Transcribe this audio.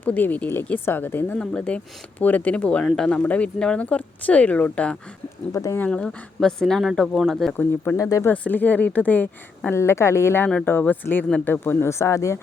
പുതിയ വീഡിയോയിലേക്ക് സ്വാഗതം. ഇന്ന് നമ്മളിതേ പൂരത്തിന് പോവാണ് കേട്ടോ. നമ്മുടെ വീട്ടിന്റെ അവിടെ നിന്ന് കുറച്ചേ ഉള്ളൂ കേട്ടോ. അപ്പോഴത്തേ ഞങ്ങൾ ബസ്സിനാണ് കേട്ടോ പോണത്. കുഞ്ഞിപ്പെണ്ണ് ഇതേ ബസ്സിൽ കയറിയിട്ട് ഇതേ നല്ല കളിയിലാണ് കേട്ടോ ബസ്സിലിരുന്നിട്ട്. പൊന്നൂസ് ആദ്യം.